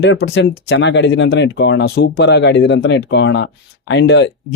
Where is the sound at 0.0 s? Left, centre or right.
Left.